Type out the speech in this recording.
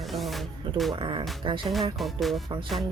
ลองดูการใช้งานของตัวฟังก์ชัน